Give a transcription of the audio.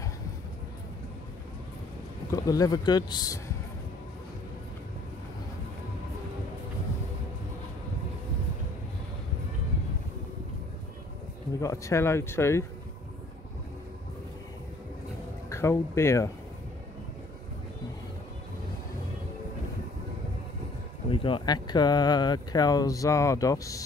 We've got the leather goods. We've got a Tello 2. Cold beer. We got Akka Calzados.